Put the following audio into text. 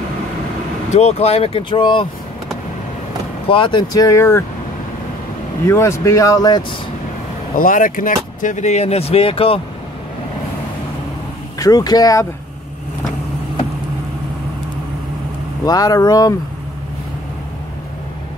Dual climate control, cloth interior, USB outlets, a lot of connectivity in this vehicle. Crew cab, a lot of room.